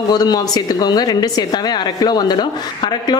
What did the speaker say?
கோதுமை மாவு சேர்த்துக்கோங்க. ரெண்டு சேர்த்தாவே அரை கிலோ வந்துடும். அரை கிலோ.